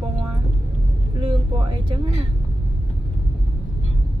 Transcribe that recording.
ពណ៌លឿងពណ៌អីចឹងណា។